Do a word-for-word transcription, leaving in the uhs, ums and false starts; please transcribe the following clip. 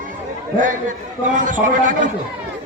এই, তোমাকে সবে ডাকলাম তো।